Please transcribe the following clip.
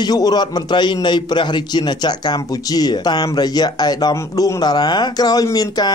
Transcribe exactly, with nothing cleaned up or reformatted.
យករដ្ឋមន្ត្រីនៃព្រះរាជាណាចក្រកម្ពុជាតាមរយៈឯកឧត្តមដួងតារាក្រោយមានការ។